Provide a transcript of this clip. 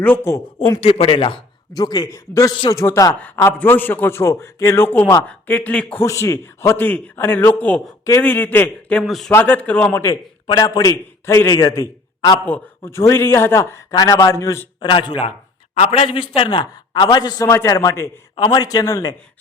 લોકો ઉમટી પડેલા. જો કે દ્રશ્યો જોતા આપ જોઈ શકો છો કે લોકોમાં કેટલી ખુશી હતી અને લોકો કેવી રીતે તેમનું સ્વાગત કરવા માટે પડાપડી થઈ રહી હતી. આપ જોઈ રહ્યા હતા કાનાબાર ન્યૂઝ રાજુલા. આપણા જ વિસ્તારના આવા જ સમાચાર માટે અમારી ચેનલને.